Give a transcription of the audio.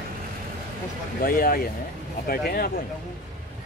भाई आ गया मैं, आप बैठे हैं आप वहीं?